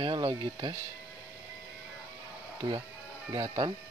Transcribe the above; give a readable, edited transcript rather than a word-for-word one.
Saya lagi tes. Tuh ya, kelihatan.